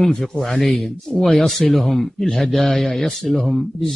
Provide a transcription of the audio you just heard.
ينفق عليهم ويصلهم بالهدايا، يصلهم.